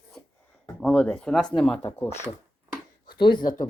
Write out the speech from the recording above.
Молодець. У нас нема такого, що хтось за тобою.